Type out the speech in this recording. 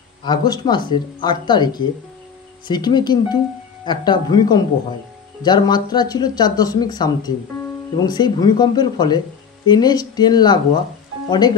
August মাসের 8 তারিখে সিকিমে কিন্তু একটা ভূমিকম্প হয়, যার মাত্রা ছিল 4 দশমিক সামথিং, এবং সেই ভূমিকম্পের ফলে NH 10 লাগোয়া অনেক।